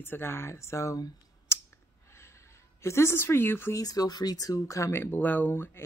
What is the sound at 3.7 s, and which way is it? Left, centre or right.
Speech, left.